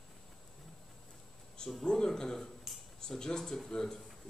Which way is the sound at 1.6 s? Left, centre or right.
Left.